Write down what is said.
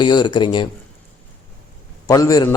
இருக்கிறீங்க. பல்வேறு.